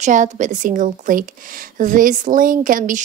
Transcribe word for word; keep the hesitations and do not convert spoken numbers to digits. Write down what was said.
Chat with a single click. This link can be